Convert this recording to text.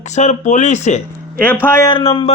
લક્સર પોલીસે FIR number.